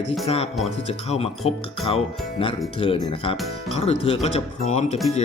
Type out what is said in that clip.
ที่กล้าพอที่จะเข้ามาคบกับเขานะหรือเธอเนี่ยนะครับเขาหรือเธอก็จะพร้อมจะพิจ